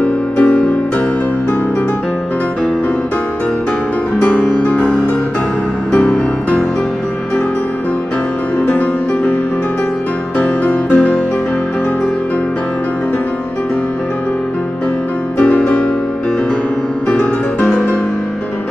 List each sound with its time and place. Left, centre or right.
0.0 s music: left
4.3 s music: centre
5.9 s music: left
10.4 s music: left
15.3 s music: centre
17.1 s music: left